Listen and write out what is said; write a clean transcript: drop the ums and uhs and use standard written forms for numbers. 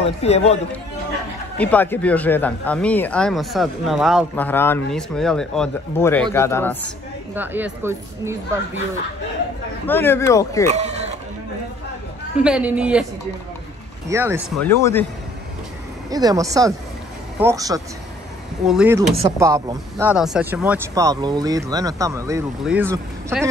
Pije vodu. Ipak je bio žedan. A mi ajmo sad navalit na hranu, nismo jeli od bureka danas. Da, jest, koji nisu baš bili. Meni je bio okej. Meni nije. Jeli smo, ljudi. Idemo sad pokušat u Lidlu sa Pablom. Nadam se da će moći Pablo u Lidlu. Eno tamo je Lidl blizu. Šta ti